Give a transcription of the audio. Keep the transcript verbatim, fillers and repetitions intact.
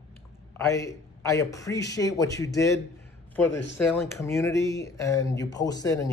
I, I appreciate what you did for the sailing community, and you posted and